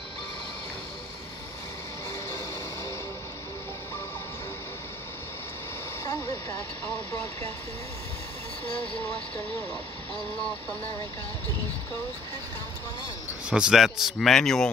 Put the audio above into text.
And with that, our broadcast in listeners in Western Europe and North America, the East Coast has come to an end. So that's manual.